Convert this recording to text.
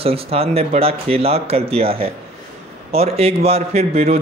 संस्थान ने बड़ा खेला कर दिया है और एक बार फिर।